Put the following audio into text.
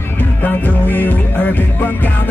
当独一无二变广告。